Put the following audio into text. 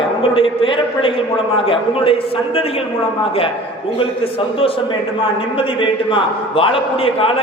உங்களுடைய பேரப்பிள்ளைகள் மூலமாக, உங்களுடைய சந்ததிகள் மூலமாக உங்களுக்கு சந்தோஷம் வேண்டுமா, நிம்மதி வேண்டுமா, வாழக்கூடிய கால